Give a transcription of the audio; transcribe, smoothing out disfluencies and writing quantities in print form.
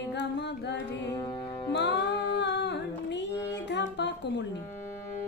গা মা গা রে মা নি ধা পা কোমল নি।